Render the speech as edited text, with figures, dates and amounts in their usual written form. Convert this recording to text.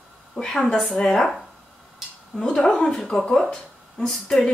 وحامضه صغيرة، نوضعوهم في الكوكوط ونسدو عليهم.